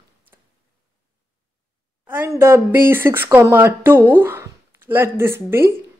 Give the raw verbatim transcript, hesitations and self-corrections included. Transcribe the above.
And uh, B six comma two, let this be.